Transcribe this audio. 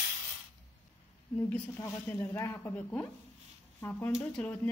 ನುಗ್ಗಿ ಸೊಪ್ಪು ಹಾಕೋತೀನಿ ರೀ, ಅದ್ರಾಗ ಹಾಕೋಬೇಕು. ಹಾಕ್ಕೊಂಡು ಚಲೋ.